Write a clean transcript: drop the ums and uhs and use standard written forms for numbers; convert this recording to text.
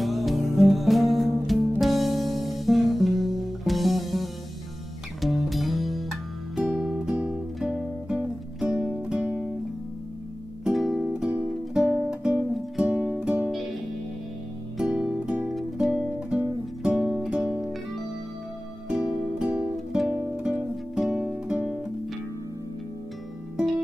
(no speech)